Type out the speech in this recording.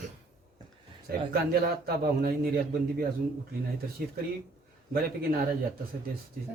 साहेब, कांद्याला आत्ता भाव नाही, निर्यात बंदी बी अजून उठली नाही, तर शेतकरी बऱ्यापैकी नाराज आहे आता सध्या.